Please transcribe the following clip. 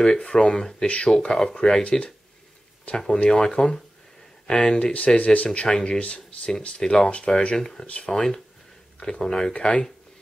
Do it from this shortcut I've created. Tap on the icon and it says there's some changes since the last version. That's fine. Click on OK.